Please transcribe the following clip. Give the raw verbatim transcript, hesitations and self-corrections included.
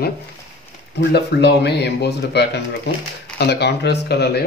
உள்ள ஃபுல்லாகவுமே embossed pattern இருக்கும். அந்த கான்ட்ராஸ்ட் கலர்லேயே.